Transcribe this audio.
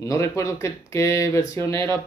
No recuerdo qué versión era.